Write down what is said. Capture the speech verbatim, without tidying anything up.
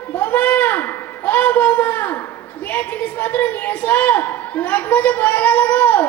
বৌমা, ও বৌমা, বিয়ের জিনিসপত্র নিয়ে এসো, লগ্ন যে বয়ে গেল গো।